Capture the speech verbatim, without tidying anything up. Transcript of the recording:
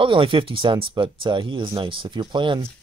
Probably only fifty cents, but uh, he is nice. If you're playing